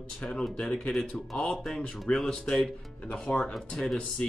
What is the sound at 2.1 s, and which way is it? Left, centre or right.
Speech, left.